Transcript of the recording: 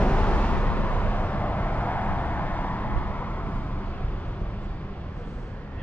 (no speech)